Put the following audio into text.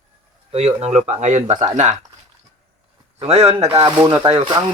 Tuyo ng lupa ngayon, basa na. So ngayon, nag-aabono tayo. So ang